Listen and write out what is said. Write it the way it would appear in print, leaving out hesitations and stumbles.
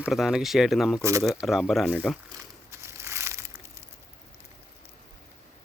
പ്രധാന കൃഷിയായിട്ട് നമുക്കുള്ളത് റബ്ബറാണ് കേട്ടോ.